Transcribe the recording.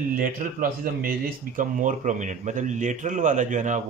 Lateral process of malleus become more prominent, मतलब lateral वाला जो है ना।